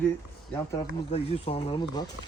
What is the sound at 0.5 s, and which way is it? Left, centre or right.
Speech, centre.